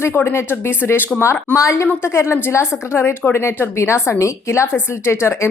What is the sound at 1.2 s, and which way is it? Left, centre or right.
Speech, left.